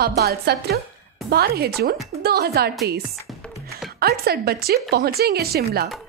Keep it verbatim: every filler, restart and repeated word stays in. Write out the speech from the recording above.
बाल सत्र बारह जून दो हज़ार तेईस। अड़सठ बच्चे पहुंचेंगे शिमला।